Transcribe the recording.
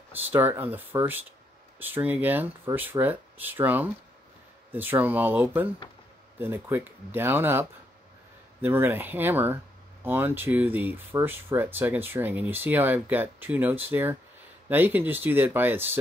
Start on the first string again, first fret, strum, then strum them all open, then a quick down up. Then we're going to hammer onto the first fret, second string. And you see how I've got two notes there? Now you can just do that by itself.